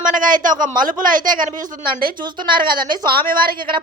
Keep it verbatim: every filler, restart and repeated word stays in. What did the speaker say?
మనకైతే ఒక మలుపులు అయితే కనిపిస్తుందండి. చూస్తున్నారు కదండి, స్వామి వారికి ఇక్కడ.